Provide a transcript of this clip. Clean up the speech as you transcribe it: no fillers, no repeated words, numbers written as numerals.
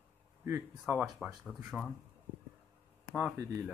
Büyük bir savaş başladı şu an. Mahvediyle.